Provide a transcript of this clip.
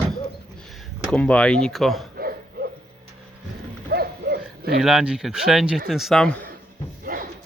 Kombajnik o. Leylandzik jak wszędzie ten sam.